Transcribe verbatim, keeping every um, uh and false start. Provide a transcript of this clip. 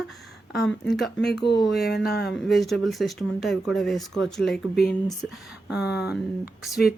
ఇంకా మీకు ఏమైనా వెజిటబుల్స్ ఇష్టం ఉంటే అవి కూడా వేసుకోవచ్చు, like beans, sweet.